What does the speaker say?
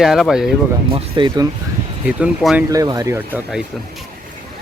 यायला पाहिजे. हे बघा, मस्त इथून पॉईंट लय भारी वाटतं का इथून.